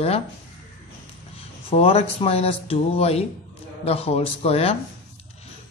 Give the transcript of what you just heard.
4x minus 2y the whole square.